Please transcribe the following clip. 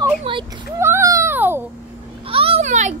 Oh my crow! Oh my